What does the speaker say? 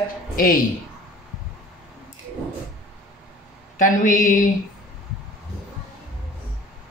A. Can we